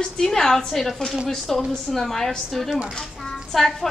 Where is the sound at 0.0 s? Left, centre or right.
Centre.